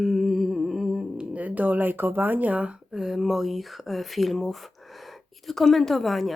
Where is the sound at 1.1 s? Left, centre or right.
Right.